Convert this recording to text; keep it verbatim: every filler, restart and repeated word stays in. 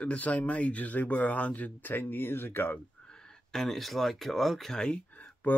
the same age as they were a hundred and ten years ago. And it's like, okay, well,